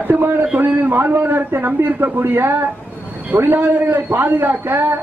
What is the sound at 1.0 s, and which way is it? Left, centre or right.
A man's voice, right.